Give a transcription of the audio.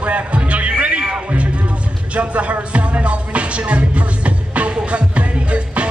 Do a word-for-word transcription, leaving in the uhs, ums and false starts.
Yo, you ready? Drums are heard sounding off in each and every person. Vocal confetti is.